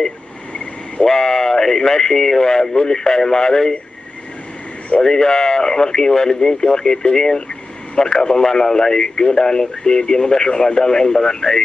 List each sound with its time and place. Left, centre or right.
1.0 s speech: centre
5.0 s speech: centre